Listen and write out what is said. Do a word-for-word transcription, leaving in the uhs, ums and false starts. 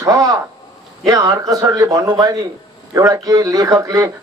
छ। यहाँ हर्क सरले भन्नुभयो नि, एउटा केही लेखकले।